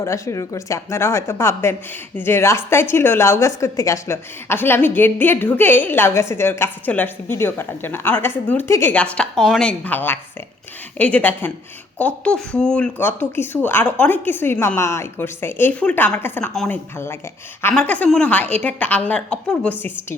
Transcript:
করা শুরু করছি। আপনারা হয়তো ভাববেন যে রাস্তায় ছিল লাউ গাছ থেকে আসলো। আসলে আমি গেট দিয়ে ঢুকেই লাউ গাছের কাছে চলে আসছি ভিডিও করার জন্য। আমার কাছে দূর থেকে গাছটা অনেক ভাল লাগছে। এই যে দেখেন কত ফুল, কত কিছু, আর অনেক কিছুই মামা করছে। এই ফুলটা আমার কাছে না অনেক ভাল লাগে। আমার কাছে মনে হয় এটা একটা আল্লাহর অপূর্ব সৃষ্টি।